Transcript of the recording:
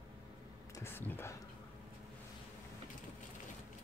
됐습니다.